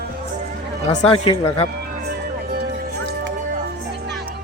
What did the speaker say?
เอา ซาวด์เช็คแล้วครับ